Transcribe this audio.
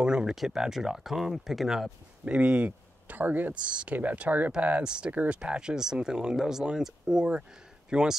Going over to kitbadger.com, picking up maybe targets, K-Bad target pads, stickers, patches, something along those lines. Or if you want to